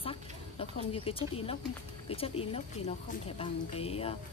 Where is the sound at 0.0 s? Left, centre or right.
Centre.